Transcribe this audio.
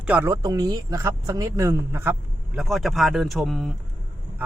จอดรถตรงนี้นะครับสักนิดหนึ่งนะครับ แล้วก็จะพาเดินชม